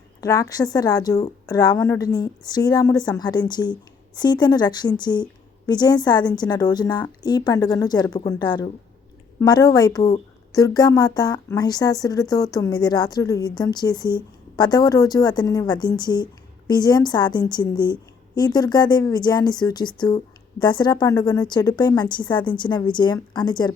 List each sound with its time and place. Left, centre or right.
0.2 s a woman's voice: centre